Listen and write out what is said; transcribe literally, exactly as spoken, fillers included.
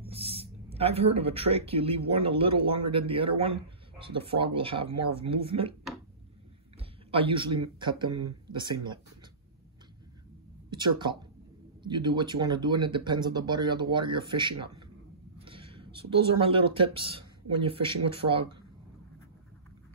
I've heard of a trick, you leave one a little longer than the other one, so the frog will have more of movement. I usually cut them the same length. It's your call. You do what you want to do, and it depends on the body of the water you're fishing on. So those are my little tips when you're fishing with frog.